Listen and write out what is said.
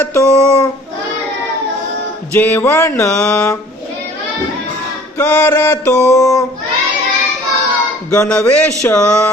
तो जेवण करतो. गणवेश.